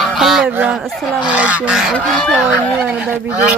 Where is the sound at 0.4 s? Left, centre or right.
Right.